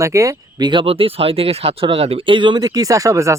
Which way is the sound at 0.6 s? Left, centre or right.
Right.